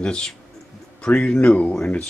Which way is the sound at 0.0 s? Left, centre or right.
Centre.